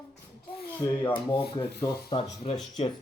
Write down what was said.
Czy ja mogę dostać wreszcie